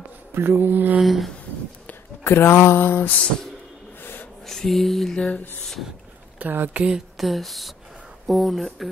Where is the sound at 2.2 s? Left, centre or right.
Left.